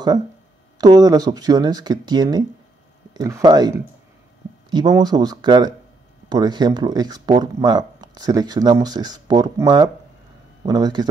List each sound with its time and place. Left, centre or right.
0.7 s speech: centre